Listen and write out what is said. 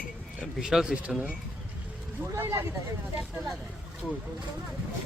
Vishal system.